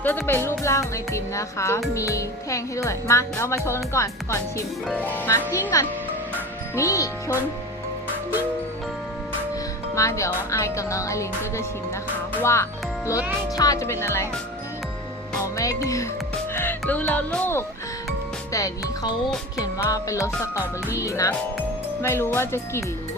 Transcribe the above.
ก็จะเป็นรูปร่างไอติมนะคะ มีแท่งให้ด้วย มาเรามาชนกันก่อน ก่อนชิม มาจิ้งกัน นี่ชน จิ้ง มาเดี๋ยวอายกับน้องอลินก็จะชิมนะคะ ว่ารสชาติจะเป็นอะไร อ๋อแม่กิน รู้แล้วลูก แต่นี้เขาเขียนว่าเป็นรสสตรอเบอรี่นะ ไม่รู้ว่าจะกลิ่นหรือ